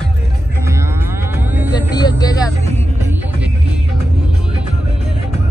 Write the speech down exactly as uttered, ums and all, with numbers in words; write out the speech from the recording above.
گڈی اگے کردی۔